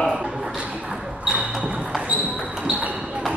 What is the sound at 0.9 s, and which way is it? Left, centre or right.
Basketball bounce, centre.